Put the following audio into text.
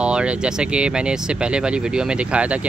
और जैसे कि मैंने इससे पहले वाली वीडियो में दिखाया था कि